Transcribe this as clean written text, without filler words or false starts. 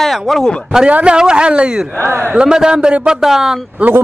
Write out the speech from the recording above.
Wal huba. Aryaadhaha waxaa la yidhi lamadan beri baddaan lagu.